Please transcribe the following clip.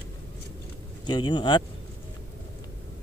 Chưa dính ếch.